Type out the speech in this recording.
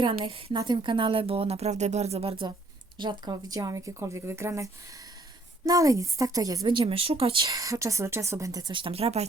Wygranych na tym kanale, bo naprawdę bardzo, bardzo rzadko widziałam jakiekolwiek wygranych. No ale nic, tak to jest. Będziemy szukać. Od czasu do czasu będę coś tam drapać.